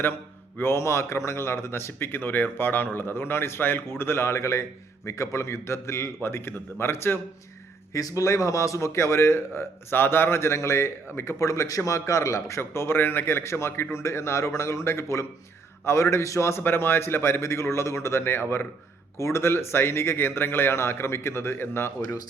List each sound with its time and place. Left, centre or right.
0.6 s a man's voice: left
7.9 s a man's voice: left